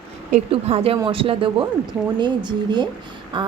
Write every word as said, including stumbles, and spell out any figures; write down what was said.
একটু ভাজা মশলা দেবো, ধনে জিরে।